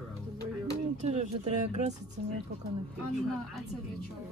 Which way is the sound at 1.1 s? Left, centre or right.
Right.